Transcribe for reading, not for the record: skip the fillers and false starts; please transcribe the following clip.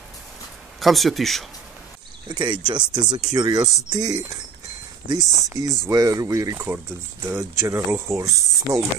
Kam si otišao? Okay, just as a curiosity, this is where we recorded the General Horse Snowman.